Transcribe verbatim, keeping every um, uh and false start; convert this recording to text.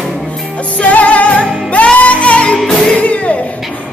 I said, baby.